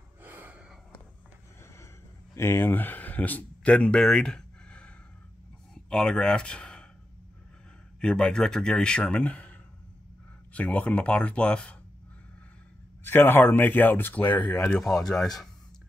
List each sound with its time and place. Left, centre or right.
0.2 s gasp: right
2.3 s speech: left; by 6.9 s centre
8.0 s speech: centre
13.0 s speech: left
14.8 s speech: centre